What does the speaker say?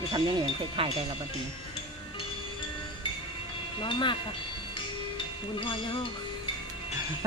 ทำยังไงค่อยขายได้ละบัดนี้ น้อยมากค่ะ บุญฮอยห้อ